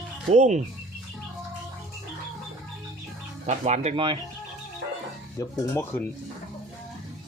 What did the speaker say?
ปรุง ตัดหวานจักหน่อย เดี๋ยวปรุงบ่ขึ้น